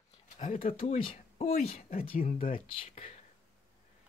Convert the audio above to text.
А это твой, ой, один датчик.